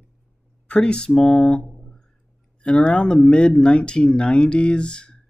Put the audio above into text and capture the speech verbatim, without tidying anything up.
Pretty small. And around the mid nineteen nineties,